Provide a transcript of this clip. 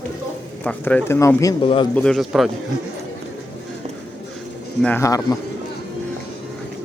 Так, треба йти на обгін, бо зараз буде вже справді негарно.